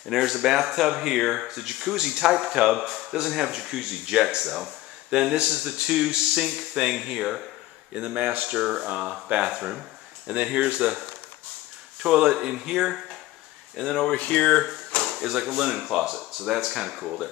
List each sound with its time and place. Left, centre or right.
0.1 s speech: centre
7.9 s speech: right
8.5 s speech: centre
13.7 s speech: centre
14.1 s speech: left
15.0 s speech: centre